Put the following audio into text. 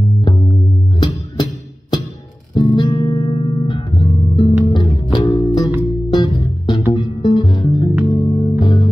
(no speech)